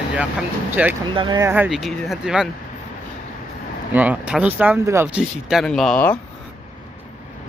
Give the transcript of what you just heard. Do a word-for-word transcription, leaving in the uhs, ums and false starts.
감, 제가 감당해야 할 얘기긴 하지만 어, 다소 사운드가 붙일 수 있다는 거.